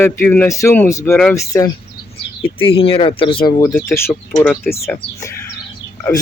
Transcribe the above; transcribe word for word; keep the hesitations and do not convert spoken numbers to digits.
Пів на сьому збирався іти генератор заводити, щоб поратися.